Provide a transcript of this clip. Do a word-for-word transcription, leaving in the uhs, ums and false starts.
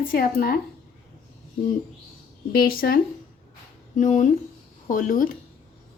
আছে আপনার বেসন, নুন, হলুদ।